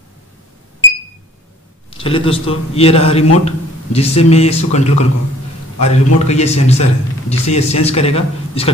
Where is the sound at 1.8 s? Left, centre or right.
Centre.